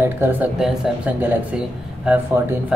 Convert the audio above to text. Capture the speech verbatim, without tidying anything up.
Set कर सकते हैं Samsung Galaxy F fourteen.